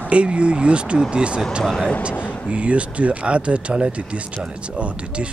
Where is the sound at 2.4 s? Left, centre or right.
Right.